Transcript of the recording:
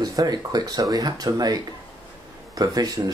Was very quick, so we had to make provisions.